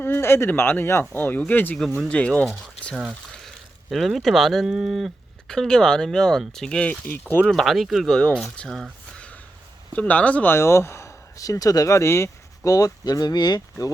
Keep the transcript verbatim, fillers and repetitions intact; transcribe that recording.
애들이 많으냐? 어, 요게 지금 문제예요. 자, 열매 밑에 많은 큰 게 많으면 저게 이 골을 많이 끌어요. 자, 좀 나눠서 봐요. 신초 대가리, 꽃, 열매 밑. 요거.